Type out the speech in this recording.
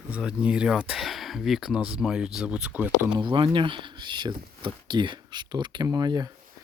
Задній ряд. Вікна мають заводське тонування. Ще такі шторки має.